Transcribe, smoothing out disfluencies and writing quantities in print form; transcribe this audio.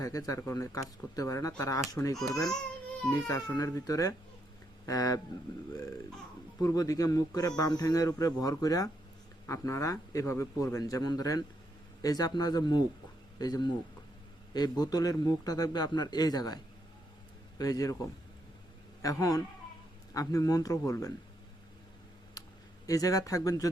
থাকে, যার কারণে কাজ করতে পারে না, তারা আসনেই করবেন। নিচ আসনের ভিতরে পূর্ব দিকে মুখ করে বাম ঠ্যাঙের উপরে ভর করে আপনারা এভাবে পড়বেন। যেমন ধরেন এই যে আপনার যে মুখ, এই যে মুখ, এই বোতলের মুখটা থাকবে আপনার এই জায়গায়, এই যেরকম। এখন আপনি মন্ত্র বলবেন, এই জায়গায় থাকবেন।